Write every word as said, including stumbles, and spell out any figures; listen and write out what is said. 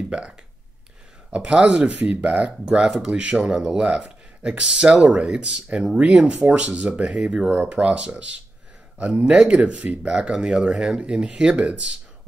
Feedback. A positive feedback, graphically shown on the left, accelerates and reinforces a behavior or a process. A negative feedback, on the other hand, inhibits.